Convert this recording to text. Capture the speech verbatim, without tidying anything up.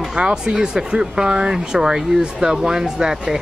I also use the fruit punch, or I use the ones that they